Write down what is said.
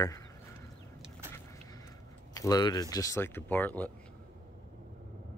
Loaded just like the Bartlett.